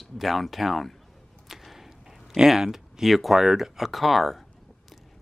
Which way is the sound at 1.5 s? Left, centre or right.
Centre.